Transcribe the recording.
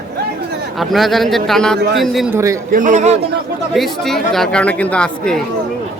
আপনারা জানেন যে টানা 3 দিন ধরে বৃষ্টি, যার কারণে কিন্তু আজকে।